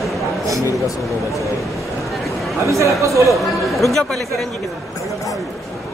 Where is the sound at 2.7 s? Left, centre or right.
Right.